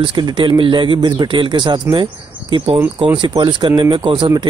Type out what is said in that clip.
इसकी डिटेल मिल जाएगी with material के साथ में कि कौन सी पॉलिश करने में कौन सा मटेरियल।